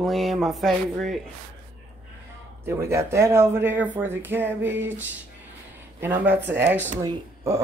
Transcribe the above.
Blend, my favorite. Then we got that over there for the cabbage. And I'm about to actually,